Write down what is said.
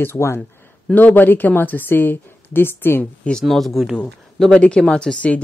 Is one. Nobody came out to say this thing is not good though. Nobody came out to say.